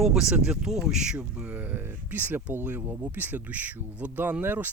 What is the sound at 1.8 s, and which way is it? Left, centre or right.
Speech, right.